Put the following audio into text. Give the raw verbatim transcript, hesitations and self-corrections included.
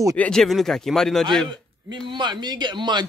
Yeah, Javin, look at him. I did not Javin. Me man, me get mad.